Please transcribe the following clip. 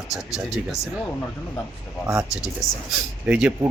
আচ্ছা আচ্ছা, ঠিক আছে। ছিল ওনার জন্য দাম কিছুটা বাড়বে। আচ্ছা ঠিক আছে। এই যে।